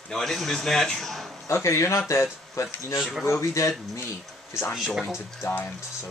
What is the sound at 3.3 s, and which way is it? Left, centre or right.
Speech, left.